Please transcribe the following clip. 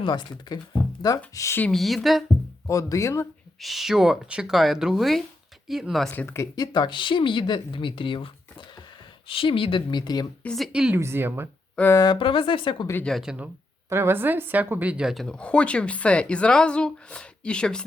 Наслідки. Да? З чим їде один, що чекає другий, і наслідки. І так, з чим їде Дмитрієв? З чим їде Дмитрієв? З ілюзіями. Привезе всяку бредятину. Привезе всяку бредятину. Хоче все і зразу, і щоб всі